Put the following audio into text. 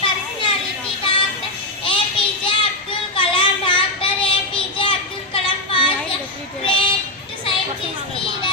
Personality Dr. APJ Abdul Kalam. Dr. APJ Abdul Kalam was a great scientist, leader.